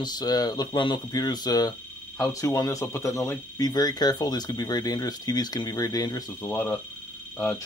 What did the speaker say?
Look, Mom, No Computers how-to on this. I'll put that in the link. Be very careful. These could be very dangerous. TVs can be very dangerous. There's a lot of